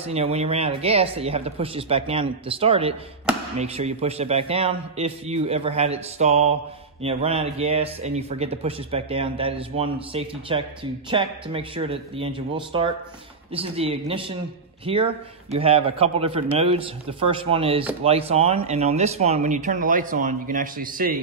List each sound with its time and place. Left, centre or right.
0.0 s speech: centre